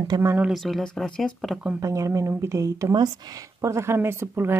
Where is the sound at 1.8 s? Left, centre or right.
Right.